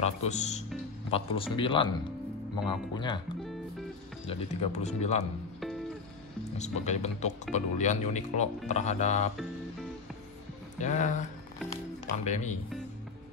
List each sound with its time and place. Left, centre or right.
0.0 s speech: left
4.3 s speech: left
6.6 s speech: left
10.8 s speech: left
12.3 s speech: left